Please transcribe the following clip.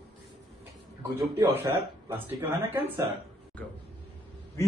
গুজবটি অসার, প্লাস্টিকে হয় না ক্যান্সার।